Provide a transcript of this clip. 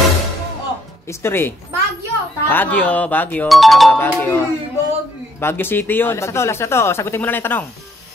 History. Baguio. Baguio, Baguio. Tama, Baguio. Baguio City yun. Last na to, last na to. Sagutin mo na lang yung tanong.